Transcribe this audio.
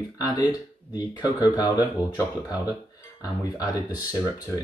We've added the cocoa powder or chocolate powder, and we've added the syrup to it.